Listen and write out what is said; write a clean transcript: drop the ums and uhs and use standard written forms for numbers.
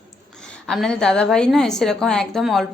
আপনাদের দাদাভাই নয় সেরকম একদম অল্প।